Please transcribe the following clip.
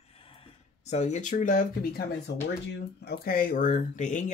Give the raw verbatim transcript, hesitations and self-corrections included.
So your true love could be coming towards you, okay? Or they in